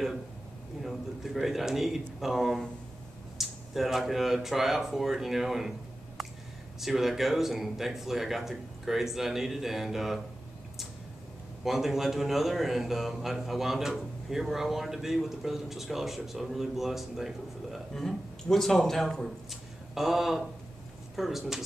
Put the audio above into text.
The grade that I need, that I could try out for it, and see where that goes. And thankfully, I got the grades that I needed, and one thing led to another, and I wound up here where I wanted to be with the Presidential Scholarship. So I'm really blessed and thankful for that. Mm-hmm. What's hometown for you? Purvis, Mississippi.